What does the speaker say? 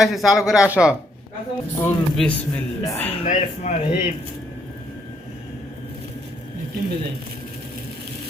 চালু করে আসো। কুল বিসমিল্লাহ। বিসমিল্লাহির রহমানির রহিম।